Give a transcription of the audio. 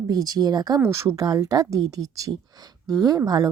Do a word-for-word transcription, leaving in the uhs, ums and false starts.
ভিজিয়ে রাখা মুসুর ডালটা দিয়ে দিচ্ছি, নিয়ে ভালো।